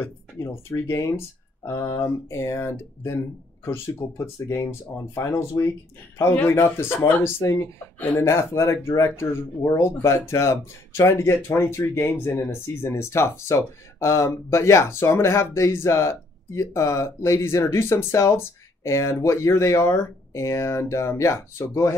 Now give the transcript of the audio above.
With 3 games, and then Coach Sukel puts the games on finals week. Probably not the smartest thing in an athletic director's world, but trying to get 23 games in a season is tough. So, so I'm going to have these ladies introduce themselves and what year they are, and so go ahead.